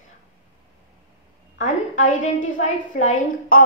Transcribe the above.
Unidentified flying.